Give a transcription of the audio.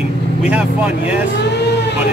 We have fun, yes, but